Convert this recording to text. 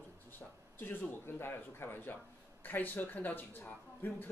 准之上。这就是我跟大家有时候开玩笑，开车看到警察不用特。